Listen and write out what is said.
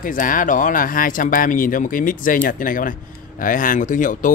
Cái giá đó là 230.000 cho một cái mic dây Nhật như này các bạn này. Đấy, hàng của thương hiệu.